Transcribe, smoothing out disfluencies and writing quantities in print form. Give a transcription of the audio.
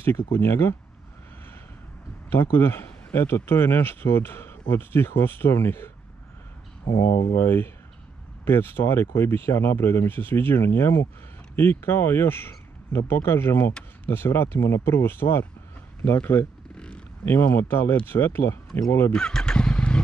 Kod njega. Tako da, eto, to je nešto od tih osnovnih pet stvari koje bih ja nabrojao da mi se sviđaju na njemu. I kao još da pokažemo, da se vratimo na prvu stvar. Dakle, imamo ta LED svetla i voleo bih.